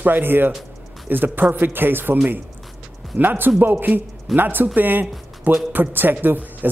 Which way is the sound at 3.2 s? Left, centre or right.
Right.